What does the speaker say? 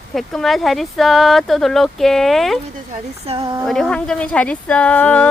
백금아 잘 있어. 또 놀러 올게. 황금이도 잘 있어. 우리 황금이 잘 있어.